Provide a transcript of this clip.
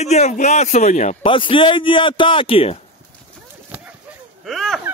Последнее вбрасывание. Последние атаки.